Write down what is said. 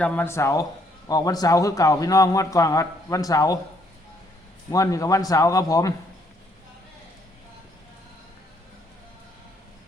จำวันเสาร์ออกวันเสาร์คือเก่าพี่น้องงวดก่อนก็วันเสาร์ งวดนี้ก็วันเสาร์ครับผม